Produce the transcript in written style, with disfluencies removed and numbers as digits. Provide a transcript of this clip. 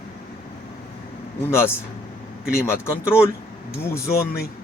У нас клімат-контроль двохзонний.